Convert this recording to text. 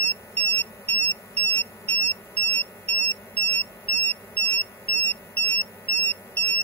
(no speech)